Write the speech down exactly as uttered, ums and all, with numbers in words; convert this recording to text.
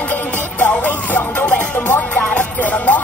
개인기도 이 정도에 또 못 알아들어. 너.